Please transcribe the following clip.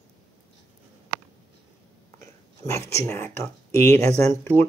Megcsinálta. Én ezen túl.